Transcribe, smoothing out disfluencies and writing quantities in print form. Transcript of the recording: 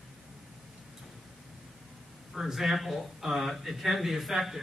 For example, it can be effective.